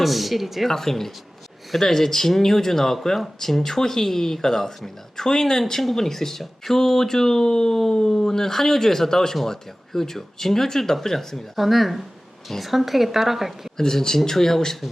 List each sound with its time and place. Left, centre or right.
0.0 s a woman's voice: centre
0.7 s speech: centre
11.5 s a woman's voice: centre
13.7 s speech: centre